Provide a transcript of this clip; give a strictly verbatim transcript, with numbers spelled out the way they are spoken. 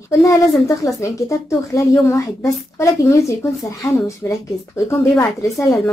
وانها لازم تخلص من كتابته خلال يوم واحد بس. ولكن يوتو يكون سرحان ومش مركز، ويكون بيبعت رسالة.